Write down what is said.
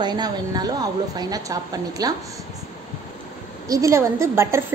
ஃபைனாக வேணுனாலும் அவ்வளோ ஃபைனாக சாப் பண்ணிக்கலாம். இதில் வந்து பட்டர்ஃப்ளை.